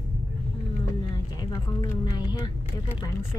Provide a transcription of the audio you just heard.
Mình chạy vào con đường này ha cho các bạn xem.